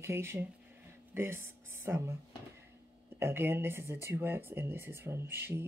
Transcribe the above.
Vacation this summer. Again, this is a 2X and this is from